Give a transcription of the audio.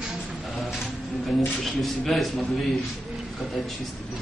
Наконец пришли в себя и смогли катать чисто.